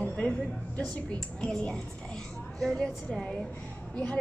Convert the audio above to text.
Had a bit of a disagreement. Earlier today. Earlier today, we had